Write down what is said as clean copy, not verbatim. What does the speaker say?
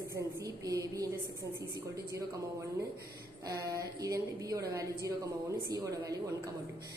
C, B intersection C equal to 0, 1. இது வந்து பியோட வேல்யூ 0, 1, சியோட வேல்யூ 1, 2.